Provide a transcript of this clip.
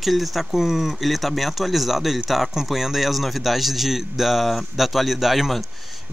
Que ele tá bem atualizado, ele tá acompanhando aí as novidades da atualidade, mano.